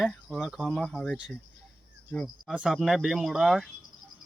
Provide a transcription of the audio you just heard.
ઓળખવામાં આવે છે. જો આ સાપને બે મોડા.